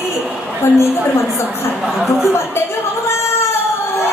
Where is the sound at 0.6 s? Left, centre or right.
Left.